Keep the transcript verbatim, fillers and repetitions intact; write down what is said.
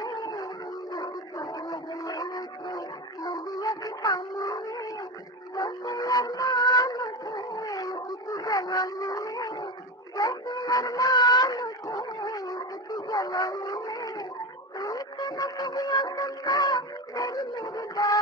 जवानी में, जैसे अरमान उठे उसकी जवानी में, तुमसे न कहियो चंदा तेरी मेरी।